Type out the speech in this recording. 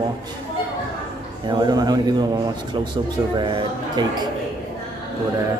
Watch. You know, I don't know how many people want to watch close-ups of cake, but.